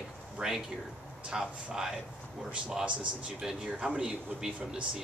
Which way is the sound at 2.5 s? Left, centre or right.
Right.